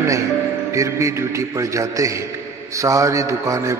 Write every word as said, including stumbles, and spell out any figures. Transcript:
नहीं, फिर भी ड्यूटी पर जाते हैं। सारी दुकानें।